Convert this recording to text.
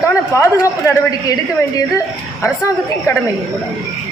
பாதுகாப்பு நடவடிக்கை எடுக்க வேண்டியது அரசாங்கத்தின் கடமை கூட.